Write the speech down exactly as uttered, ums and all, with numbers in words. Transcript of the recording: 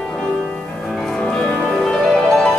(no speech)